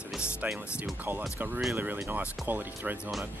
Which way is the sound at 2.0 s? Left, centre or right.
Right.